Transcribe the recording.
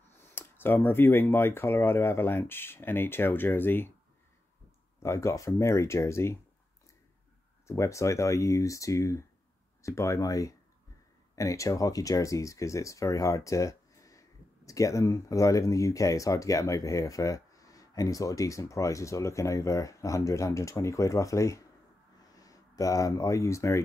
So I'm reviewing my Colorado Avalanche NHL jersey that I got from MeriJersey, the website that I use to buy my NHL hockey jerseys, because it's very hard to get them. As I live in the UK, it's hard to get them over here for any sort of decent price. You're sort of looking over 100, 120 quid roughly. But I use Mary